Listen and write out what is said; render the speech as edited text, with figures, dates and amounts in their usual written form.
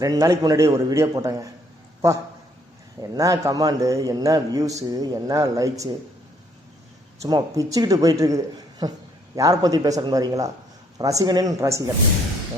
2 நாளைக்கு முன்னாடி ஒரு வீடியோ போட்டாங்க. பா, என்ன கமாண்டு, என்ன வியூஸு, என்ன லைக்ஸு, சும்மா பிச்சுக்கிட்டு போயிட்டுருக்குது. யாரை பற்றி பேசுகிறேன்னு பாருங்களா? ரசிகனின் ரசிகன்.